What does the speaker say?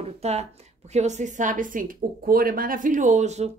Tá? Porque vocês sabem, assim, o couro é maravilhoso.